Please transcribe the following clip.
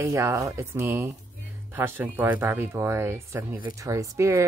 Hey y'all, it's me, Posh Twink Boy, Barbie Boy, Stephanie Victoria Spears.